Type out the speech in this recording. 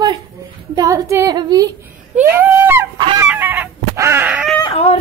डालते हैं अभी। और।